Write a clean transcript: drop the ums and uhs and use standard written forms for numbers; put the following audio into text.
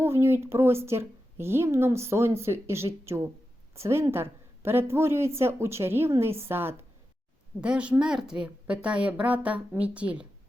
Наповнюють простір гімном сонцю і життю. Цвинтар перетворюється у чарівний сад. Де ж мертві? Питає брата Мітіль.